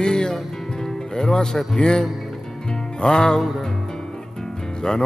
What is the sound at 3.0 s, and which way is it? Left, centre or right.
Music, left.